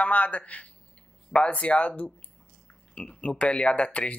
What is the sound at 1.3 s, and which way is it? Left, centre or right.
Speech, left.